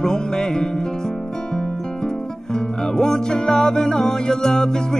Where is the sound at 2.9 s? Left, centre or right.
Centre.